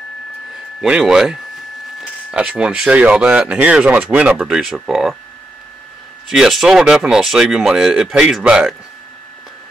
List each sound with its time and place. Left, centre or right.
1.0 s speech: centre
2.3 s speech: centre
4.3 s speech: centre
6.2 s speech: centre